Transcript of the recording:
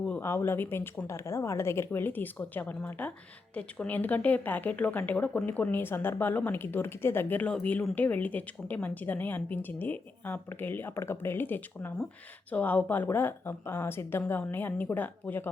ఆవులు అవి పెంచుకుంటారు కదా, వాళ్ళ దగ్గరికి వెళ్ళి తీసుకొచ్చామన్నమాట. తెచ్చుకుని, ఎందుకంటే ప్యాకెట్లో కంటే కూడా కొన్ని కొన్ని సందర్భాల్లో మనకి దొరికితే దగ్గరలో వీలుంటే వెళ్ళి తెచ్చుకుంటే మంచిదని అనిపించింది. అప్పటికప్పుడు వెళ్ళి తెచ్చుకున్నాము. సో ఆవు పాలు కూడా సిద్ధంగా ఉన్నాయి. అన్నీ కూడా పూజకు.